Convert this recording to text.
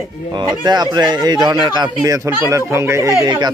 ও, তা আপনি এই ধরনের কাজ মেয়ে ছেলেপেলের সঙ্গে এই কাজ।